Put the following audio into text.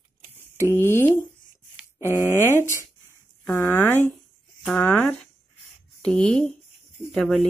THIRT.